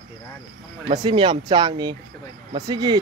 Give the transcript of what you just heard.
ꯃꯁꯤ ꯃꯌꯥꯝ ꯆꯥꯛꯅꯤ꯫ ꯃꯁꯤꯒꯤ।